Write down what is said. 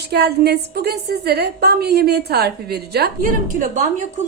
Hoş geldiniz. Bugün sizlere bamya yemeği tarifi vereceğim. Yarım kilo bamya.